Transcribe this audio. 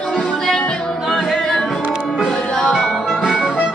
Then you go ahead and move along.